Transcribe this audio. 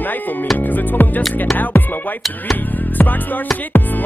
Knife on me, 'cause I told him Jessica Alba's my wife to be. This rockstar shit is a